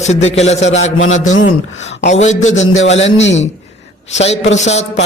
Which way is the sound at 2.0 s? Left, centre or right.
Left.